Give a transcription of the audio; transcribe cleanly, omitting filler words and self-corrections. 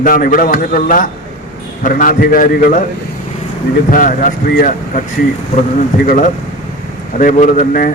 എന്താണ് ഇവിടെ വന്നിട്ടുള്ള ഭരണാധികാരികൾ, വിവിധ രാഷ്ട്രീയ കക്ഷി പ്രതിനിധികൾ, അതേപോലെ തന്നെ.